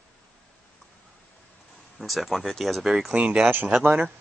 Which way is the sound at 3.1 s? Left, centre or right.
Right.